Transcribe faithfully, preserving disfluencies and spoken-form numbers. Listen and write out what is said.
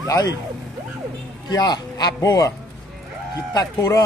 Aí, que a, a boa, que tá curando.